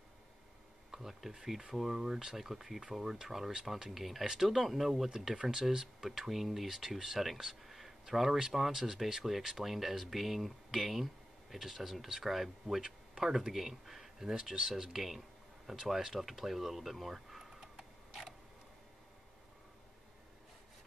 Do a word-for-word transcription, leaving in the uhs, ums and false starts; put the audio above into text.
Collective feed forward, cyclic feed forward, throttle response, and gain. I still don't know what the difference is between these two settings. Throttle response is basically explained as being gain. It just doesn't describe which part of the gain. And this just says gain. That's why I still have to play with it a little bit more.